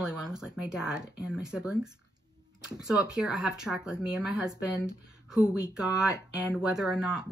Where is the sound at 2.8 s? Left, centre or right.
Centre.